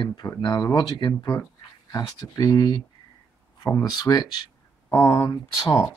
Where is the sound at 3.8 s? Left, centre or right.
Left.